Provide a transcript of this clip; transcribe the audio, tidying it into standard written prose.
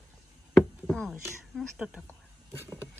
Малыш, ну что такое?